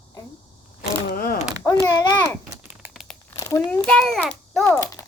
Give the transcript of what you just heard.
오늘은 본젤라또.